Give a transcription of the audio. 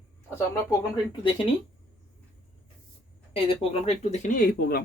আচ্ছা, আমরা প্রোগ্রামটা একটু দেখে নিই। এই যে প্রোগ্রামটা একটু দেখে নিই, এই প্রোগ্রাম।